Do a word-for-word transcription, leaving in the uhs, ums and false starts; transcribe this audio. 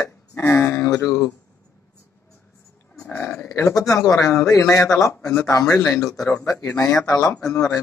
ഒരു എളുപ്പത്തിൽ നമുക്ക് പറയാവുന്നത് ഇണയതളം എന്ന് തമിഴിൽ അതിന്റെ ഉത്തരവുണ്ട്. ഇണയതളം എന്ന് പറയുമ്പോൾ.